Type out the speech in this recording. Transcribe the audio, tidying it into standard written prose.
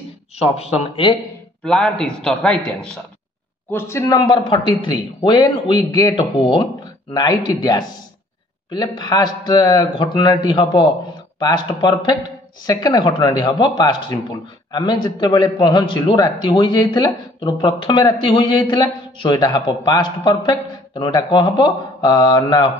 So option A, plant, is the right answer. Question number 43. When we get home, night dash. ପିଲେ, first ଘଟଣାଟି ହେବ past perfect, second ଘଟଣାଟି ହେବ past simple. ଆମେ ଯେତେବେଳେ ପହଞ୍ଚିଲୁ ରାତି ହୋଇଯାଇଥିଲା, ତେଣୁ ପ୍ରଥମେ ରାତି ହୋଇଯାଇଥିଲା। ସୋ ଏଇଟା ହେବ ପାଷ୍ଟ ପରଫେକ୍ଟ। ତେଣୁ ଏଇଟା କ'ଣ ହେବ ନା?